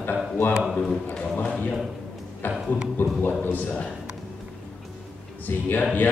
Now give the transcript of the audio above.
Takwa menurut agama, dia takut berbuat dosa, sehingga dia